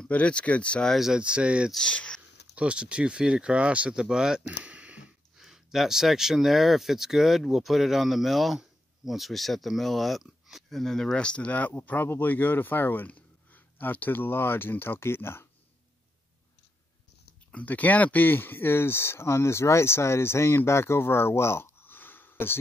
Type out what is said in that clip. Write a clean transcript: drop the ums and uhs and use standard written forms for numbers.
But it's good size. I'd say it's close to 2 feet across at the butt. That section there, if it's good, we'll put it on the mill once we set the mill up. And then the rest of that will probably go to firewood out to the lodge in Talkeetna. The canopy is on this right side is hanging back over our well.